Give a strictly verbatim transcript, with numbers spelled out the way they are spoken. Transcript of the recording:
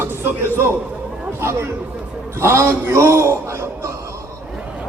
작성해서 답을 강요하였다.